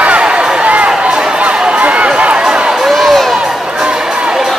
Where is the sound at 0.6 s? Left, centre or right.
Right.